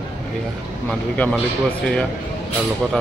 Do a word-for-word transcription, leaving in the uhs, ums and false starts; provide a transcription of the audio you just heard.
এয়া মাধুৰিকা মালিকো আছে এয়া, আৰু লগত।